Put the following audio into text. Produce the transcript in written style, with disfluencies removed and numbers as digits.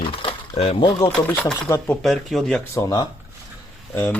Mogą to być na przykład poperki od Jacksona.